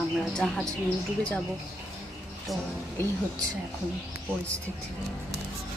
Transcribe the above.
আমরা জাহাজ নিয়ে ডুবে যাব। তো এই হচ্ছে এখন পরিস্থিতি।